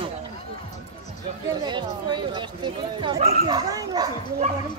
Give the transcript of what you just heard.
Foi, o resto teve. Até que bem, não sei, agora.